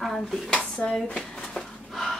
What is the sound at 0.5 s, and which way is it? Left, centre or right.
Speech, left.